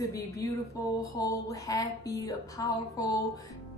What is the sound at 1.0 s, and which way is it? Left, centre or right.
A woman's voice, centre.